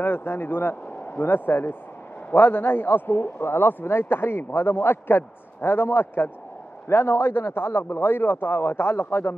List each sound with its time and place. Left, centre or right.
0.0 s a man's voice: left